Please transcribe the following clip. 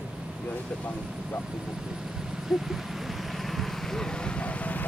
យកនេះទៅបងកញ្ចក់ពីមុខនេះ។